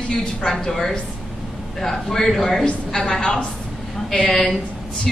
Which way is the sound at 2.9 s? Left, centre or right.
Centre.